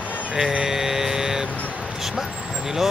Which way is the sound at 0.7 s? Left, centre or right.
Centre.